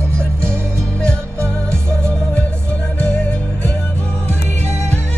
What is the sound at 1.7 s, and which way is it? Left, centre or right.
Music, centre.